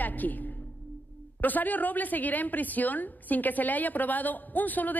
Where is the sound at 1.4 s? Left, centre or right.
Left.